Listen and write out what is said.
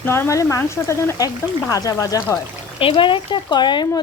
Normally মাংসটা যেন একদম ভাজা ভাজা হয়। এবার একটা কড়াইয়ের মধ্যে।